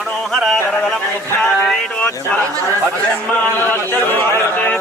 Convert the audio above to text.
మనోహరాదరదలం.